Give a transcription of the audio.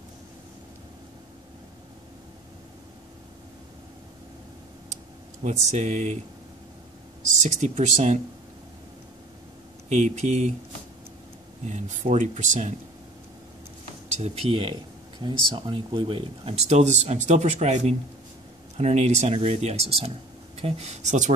Let's say 60% AP and 40% to the PA. Okay, so unequally weighted. I'm still prescribing 180 centigray at the isocenter. Okay, so let's work.